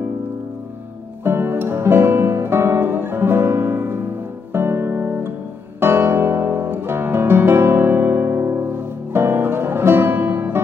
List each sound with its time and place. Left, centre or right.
1.2 s music: right